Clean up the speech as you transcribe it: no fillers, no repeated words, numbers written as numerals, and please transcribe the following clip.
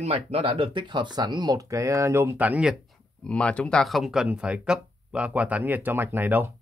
Mạch nó đã được tích hợp sẵn một cái nhôm tản nhiệt mà chúng ta không cần phải cấp quạt tản nhiệt cho mạch này đâu.